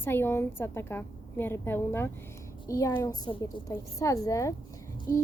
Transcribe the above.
Taka w miarę pełna. I ja ją sobie tutaj wsadzę. I